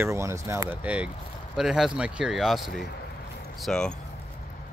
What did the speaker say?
Favorite one is now that egg, but it has my curiosity. So.